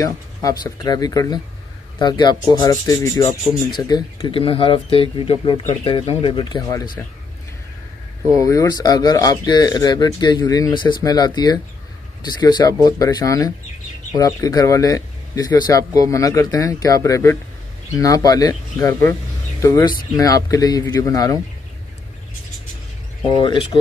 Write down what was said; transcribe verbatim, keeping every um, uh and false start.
आप सब्सक्राइब भी कर लें ताकि आपको हर हफ्ते वीडियो आपको मिल सके, क्योंकि मैं हर हफ्ते एक वीडियो अपलोड करते रहता हूँ रैबिट के हवाले से। तो व्यूअर्स, अगर आपके रैबिट के यूरिन में से स्मेल आती है जिसकी वजह से आप बहुत परेशान हैं और आपके घर वाले जिसकी वजह से आपको मना करते हैं कि आप रैबिट ना पालें घर पर, तो व्यूअर्स मैं आपके लिए ये वीडियो बना रहा हूँ और इसको।